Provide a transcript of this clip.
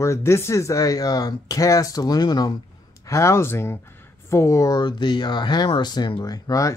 Where this is a cast aluminum housing for the hammer assembly, right?